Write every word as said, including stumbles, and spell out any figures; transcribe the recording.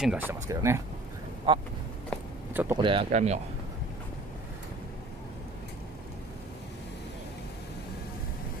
進化してますけどね。あ、ちょっとこれ諦めよう。